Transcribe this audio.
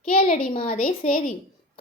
கேளடி மாதே சேதி.